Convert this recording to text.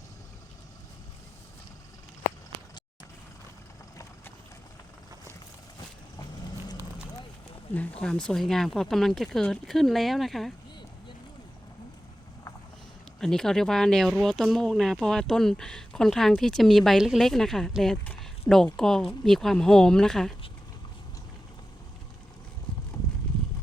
นะความสวยงามก็กำลังจะเกิดขึ้นแล้วนะคะ อันนี้เขาเรียกว่าแนวรั้วต้นโมกนะ เพราะว่าต้นค่อนข้างที่จะมีใบเล็ก ๆนะคะ และ ดอกก็มีความหอมนะคะ